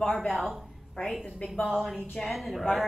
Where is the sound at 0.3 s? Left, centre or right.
Centre.